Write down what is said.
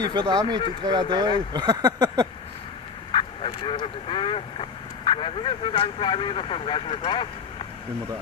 Für damit, ich drehe ja durch. Was ist jetzt mit einem 2 Meter von Wenn man da